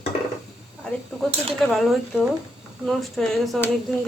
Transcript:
আর একটু কচু দিলে ভালো হইতো, নষ্ট হয়ে গেছে অনেকদিন।